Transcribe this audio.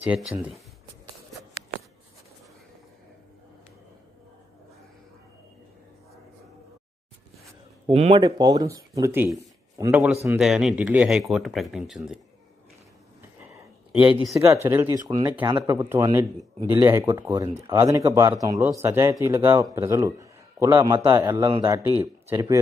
చేర్చింది. ఉమ్మడి పౌర స్మృతి ఉండవలసిందే అని ఢిల్లీ హైకోర్టు ప్రకటించింది. ఈ దిశగా చర్యలు తీసుకున్న కేంద్ర ప్రభుత్వాన్ని ఢిల్లీ హైకోర్టు కోరింది. ఆధునిక భారతంలో సజాతీయులుగా ప్రజలు కుల మత ఎల్లలను దాటి.